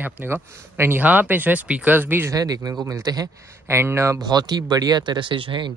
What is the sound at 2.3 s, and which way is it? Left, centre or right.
Speech, right.